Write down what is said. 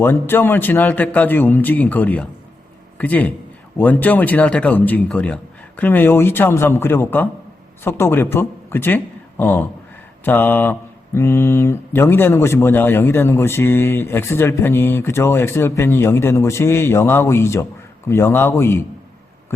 원점을 지날 때까지 움직인 거리야. 그지? 원점을 지날 때까지 움직인 거리야. 그러면 요 2차 함수 한번 그려볼까? 속도 그래프? 그치? 자, 0이 되는 곳이 뭐냐? 0이 되는 곳이 x절편이, 그죠? x절편이 0이 되는 곳이 0하고 2죠. 그럼 0하고 2.